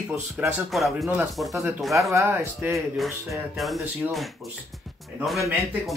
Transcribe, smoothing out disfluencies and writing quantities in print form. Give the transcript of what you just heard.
Pues gracias por abrirnos las puertas de tu hogar, ¿va? Dios te ha bendecido pues enormemente con